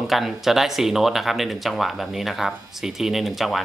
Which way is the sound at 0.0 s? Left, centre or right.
Centre.